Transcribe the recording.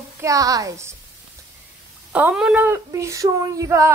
Guys, I'm gonna be showing you guys.